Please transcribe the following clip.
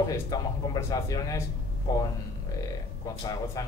Estamos en conversaciones con Zaragoza.